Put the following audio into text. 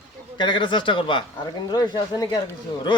কেটে কেটে চেষ্টা করবা। আর কিন্তু রইস আছে নাকি আর কিছু?